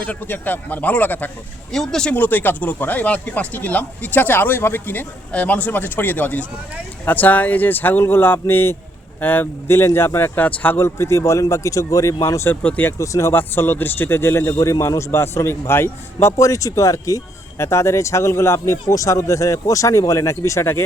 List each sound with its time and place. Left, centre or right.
0.0 s speech: left
1.7 s speech: centre
2.1 s speech: left
10.8 s speech: left
12.6 s speech: centre
13.0 s speech: left
13.3 s speech: left
16.4 s speech: left